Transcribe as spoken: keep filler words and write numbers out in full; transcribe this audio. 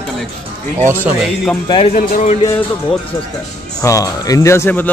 Collection India में तो है ऑसम है। ही नहीं। कंपैरिजन करो इंडिया से तो बहुत सस्ता है। हाँ, इंडिया से मतलब।